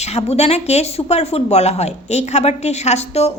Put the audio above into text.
সাবুদানাকে superfood বলা হয়। এই খাবারটি স্বাস্থ্য।